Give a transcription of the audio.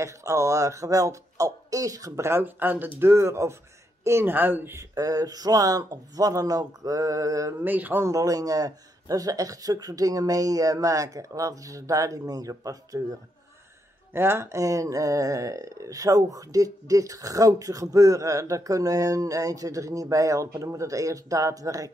Echt al geweld al is gebruikt aan de deur of in huis, slaan of wat dan ook, mishandelingen. Dat ze echt zulke soort dingen meemaken. Laten ze daar die mensen op afsturen. Ja, en zo dit grote gebeuren, daar kunnen hun 1, 2, 3 niet bij helpen. Dan moet het eerst daadwerkelijk.